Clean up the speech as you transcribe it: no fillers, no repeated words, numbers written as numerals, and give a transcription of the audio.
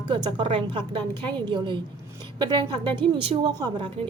เกิดจากแรงผลักดันแค่อย่างเดียวเลย เป็นแรงผลักดันที่มีชื่อว่าความรักนั่น